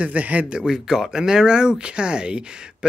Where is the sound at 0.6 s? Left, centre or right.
Centre.